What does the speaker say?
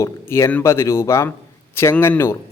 80 രൂപ, ചെങ്ങന്നൂർ.